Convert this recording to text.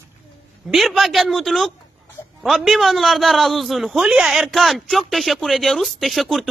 Bir paket mutluluk. Rabbim onlardan razı olsun. Hulya Erkan, çok teşekkür ediyoruz. Teşekkür.